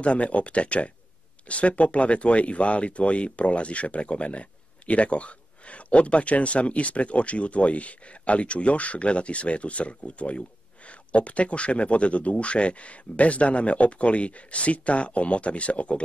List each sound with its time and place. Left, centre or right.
0.0 s speech: left